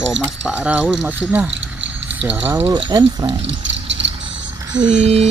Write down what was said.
Thomas Pak Raul maksudnya. Si Raul and Friends. Wih.